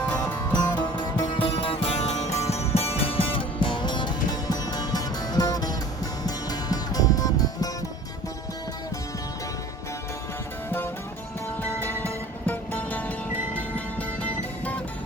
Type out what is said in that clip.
(no speech)